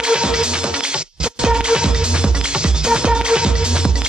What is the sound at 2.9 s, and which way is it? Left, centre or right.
Music, right.